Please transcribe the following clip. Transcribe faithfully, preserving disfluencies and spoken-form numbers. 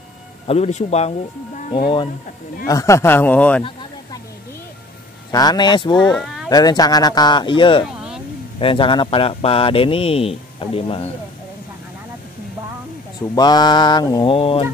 Abdi di Subang, Bu. Mohon. Mohon. Sanes, Bu. Rerencangan ka ieu. Rerencangan pada Pak Deni abdi mah. Subang, mohon.